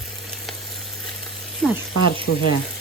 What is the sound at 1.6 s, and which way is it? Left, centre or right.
Speech, centre.